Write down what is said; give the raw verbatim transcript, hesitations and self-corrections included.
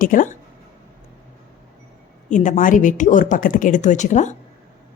வெட்டிக்கலாம். இந்த மாதிரி வெட்டி ஒரு பக்கத்துக்கு எடுத்து வச்சுக்கலாம்.